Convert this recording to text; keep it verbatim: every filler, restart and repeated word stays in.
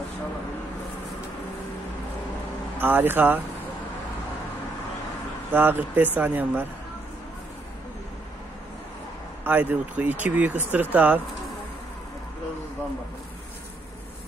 Harika. Daha kırk beş saniyem var. Haydi Utku. İki büyük ısırık daha al. Biraz hızlan bakalım.